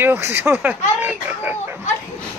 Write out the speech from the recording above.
Aray ko! Aray.